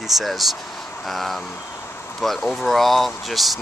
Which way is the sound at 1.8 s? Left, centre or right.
Left.